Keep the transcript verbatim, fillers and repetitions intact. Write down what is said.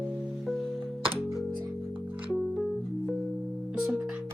Все. Всім пока.